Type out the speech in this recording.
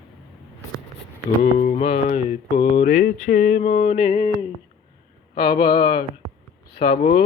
তোমায় পড়েছে মনে আবার শ্রাবণ।